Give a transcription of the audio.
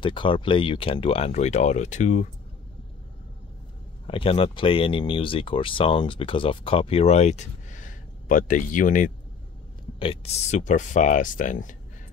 The CarPlay, you can do Android Auto too. I cannot play any music or songs because of copyright, but the unit, it's super fast and